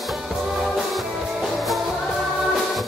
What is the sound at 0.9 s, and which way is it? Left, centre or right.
Music, centre.